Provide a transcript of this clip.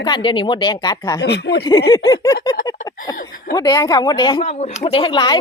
คัญเดี๋ยวนี้มดแดงกัดค่ะ มดแดงค่ะ มดแดง มดแดงหลาย